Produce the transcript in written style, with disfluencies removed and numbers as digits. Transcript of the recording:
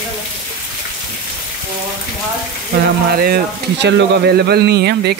और हमारे टीचर लोग अवेलेबल नहीं है, देख।